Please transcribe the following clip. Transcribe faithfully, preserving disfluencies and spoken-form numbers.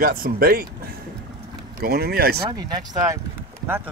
Got some bait going in the ice. Remind me next time not to.